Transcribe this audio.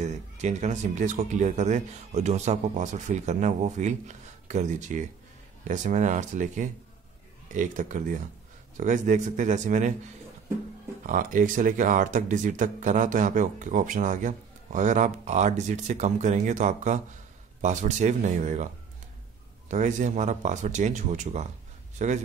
Change करना, simply इसको clear कर दे और जो सा आपको पासवर्ड फिल करना है वो फिल कर दीजिए। जैसे मैंने 8 से लेके 1 तक कर दिया। तो गाइस देख सकते हैं जैसे मैंने 1 से लेके 8 तक डिजिट तक करा तो यहाँ पे ओके का ऑप्शन आ गया। अगर आप 8 डिजिट से कम करेंगे तो आपका पासवर्ड सेव नहीं होएगा। तो गाइस ये हमारा पासवर्ड चेंज हो चुका। So guys.